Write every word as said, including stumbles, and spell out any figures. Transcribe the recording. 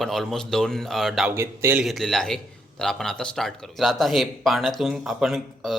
आपण ऑलमोस्ट दोन डावगे तेल घेतलेलं आहे. तर आपण आता स्टार्ट करू. तर आता हे पाण्यातून आपण.